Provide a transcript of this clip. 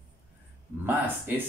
Más S.